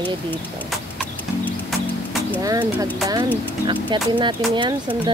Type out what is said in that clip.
Dito. Yan, hagdan. Akyatin natin yan. Sundan.